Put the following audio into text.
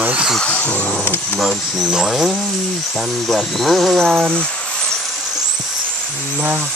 19,9, dann der Florian. Na.